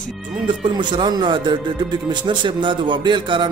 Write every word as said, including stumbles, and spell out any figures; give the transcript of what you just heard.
زمونږ د خپل مشرانو نه، د ډپټي کمشنر صاحب نه، د واپډې اهلکارانو.